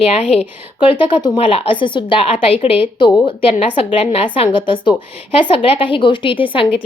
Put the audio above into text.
आहे, कळतं का तुम्हाला? असं सुद्धा आता इकडे तो त्यांना सगळ्यांना सांगत असतो. ह्या सगळ्या काही गोष्टी इथे सांगितल्या.